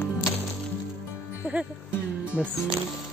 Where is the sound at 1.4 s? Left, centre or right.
Right.